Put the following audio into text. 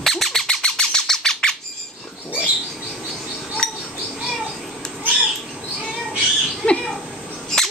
Good boy. Come here.